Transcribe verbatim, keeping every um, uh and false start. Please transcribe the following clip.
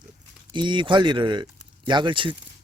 이 관리를 약을 칠.